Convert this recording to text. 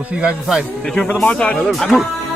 We'll see you guys inside. Stay tuned for the montage.